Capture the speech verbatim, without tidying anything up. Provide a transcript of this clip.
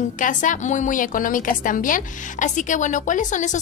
Casa, muy muy económicas también. Así que bueno, ¿cuáles son esos